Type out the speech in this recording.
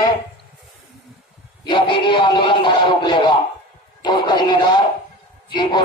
या फिर ये आंदोलन बड़ा रूप लेगा तो उसका जिम्मेदार चीफ।